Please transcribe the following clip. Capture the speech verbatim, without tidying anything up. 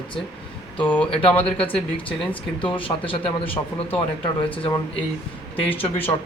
হচ্ছে। তো এটা আমাদের কাছে বিগ চ্যালেঞ্জ, কিন্তু সাথে সাথে আমাদের সফলতা অনেকটা রয়েছে। যেমন এই তেইশ চব্বিশ।